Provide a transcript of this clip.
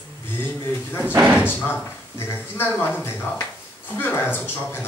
매일매일 기다리지 못했지만 내가 이날만은 내가 구별하여서 주 앞에.